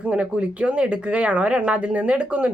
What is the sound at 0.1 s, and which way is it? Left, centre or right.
A woman's voice, right.